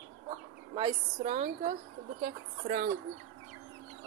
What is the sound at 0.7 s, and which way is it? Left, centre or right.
Speech, centre.